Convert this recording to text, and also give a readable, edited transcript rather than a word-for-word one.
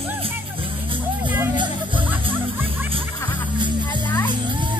อะไร